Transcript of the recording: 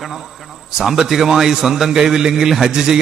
സാമ്പത്തികമായി സ്വന്തം കഴിവില്ലെങ്കിൽ ഹജ്ജ്.